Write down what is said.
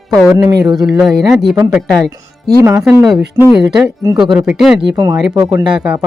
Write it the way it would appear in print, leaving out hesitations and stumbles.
పౌర్ణమి రోజుల్లో అయినా దీపం పెట్టాలి. ఈ మాసంలో విష్ణువు ఎదుట ఇంకొకరు పెట్టిన దీపం ఆరిపోకుండా.